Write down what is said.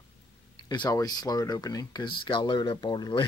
It's always slow at opening because it's got to load up all the